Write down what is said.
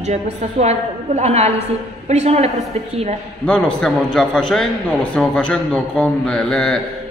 Questa sua analisi, quali sono le prospettive? Noi lo stiamo già facendo, lo stiamo facendo con le